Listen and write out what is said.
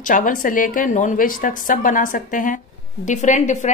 चावल से लेकर नॉन वेज तक सब बना सकते हैं। Different different.